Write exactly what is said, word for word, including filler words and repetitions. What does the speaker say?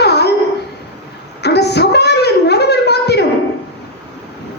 ஆனால் அந்த சமாரியன் ஒருவர் மாத்திரம்.